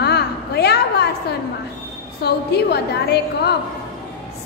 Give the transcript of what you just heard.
કયા વાસણમાં સૌથી વધારે કફ?